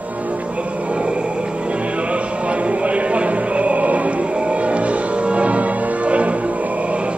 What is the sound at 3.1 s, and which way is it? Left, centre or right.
Music, right.